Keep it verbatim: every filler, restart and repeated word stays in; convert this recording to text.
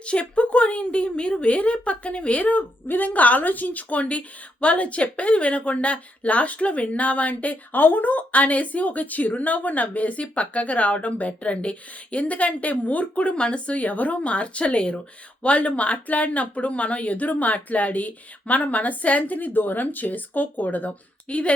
చెప్పుకోనియండి. మీరు వేరే పక్కన వేరే విధంగా ఆలోచించుకోండి. వాళ్ళు చెప్పేది వినకుండా లాస్ట్లో విన్నావా అంటే అవును అనేసి ఒక చిరునవ్వు నవ్వేసి పక్కకు రావడం బెటర్ అండి. ఎందుకంటే మూర్ఖుడు మనసు ఎవరూ మార్చలేరు. వాళ్ళు మాట్లాడినప్పుడు మనం ఎదురు మాట్లాడి మన మనశ్శాంతిని దూరం చేసుకోకూడదు. ఇదే.